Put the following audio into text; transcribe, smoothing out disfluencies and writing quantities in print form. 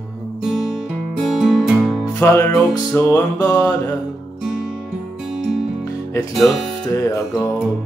Faller också en börda, ett löfte jag gav.